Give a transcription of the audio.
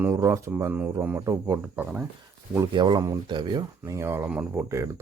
100 ரூவா, சும்மா 100 ரூவா மட்டும் போட்டு பார்க்குறேன். உங்களுக்கு எவ்வளோ அமௌண்ட் தேவையோ நீங்கள் எவ்வளோ அமௌண்ட் போட்டு எடுத்து.